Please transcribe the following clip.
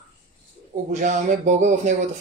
Обожаваме Бога в Неговата.